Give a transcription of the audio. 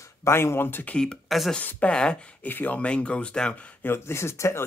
Buying one to keep as a spare if your main goes down. You know, this is technically